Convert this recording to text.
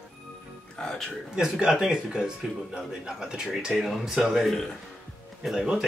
I trade him. It's because, I think it's because people know they're not about to trade Tatum, so they're like, we'll take.